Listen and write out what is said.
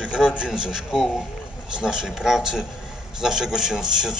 Rodzin, ze szkół, z naszej pracy, z naszego.